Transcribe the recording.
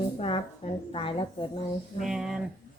ว่ามันตายแล้วเกิดใหม่ แมน